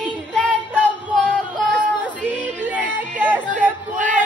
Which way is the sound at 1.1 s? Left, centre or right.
Centre.